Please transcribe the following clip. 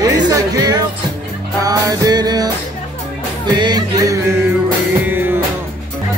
It's a guilt I didn't think you were real.